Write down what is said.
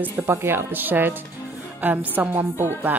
The buggy out of the shed. Someone bought that.